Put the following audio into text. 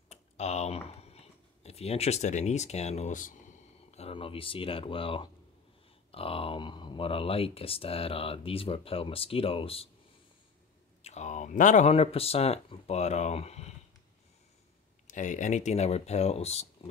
If you're interested in these candles, I don't know if you see that well. What I like is that these repel mosquitoes. Not 100%, but hey, anything that repels